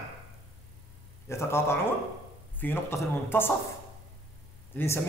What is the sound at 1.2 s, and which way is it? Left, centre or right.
A man's voice, centre.